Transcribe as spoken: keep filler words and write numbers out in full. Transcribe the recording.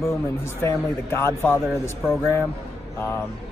Boom and his family, the godfather of this program. Um,